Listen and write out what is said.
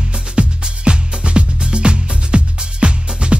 (no speech)